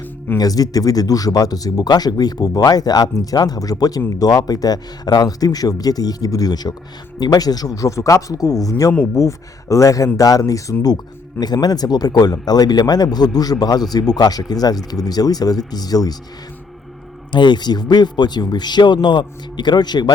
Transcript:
Звідти вийде дуже багато цих букашек, ви їх повбиваєте, апніть ранг, а вже потім доапайте ранг тим, що вб'єте їхній будиночок. Як бачите, зайшов в жовту капсулку, в ньому був легендарний сундук. Як на мене, це було прикольно, але біля мене було дуже багато цих букашек. Я не знаю, звідки вони взялись, але звідкись взялись. Я їх всіх вбив, потім вбив ще одного. І, коротше, як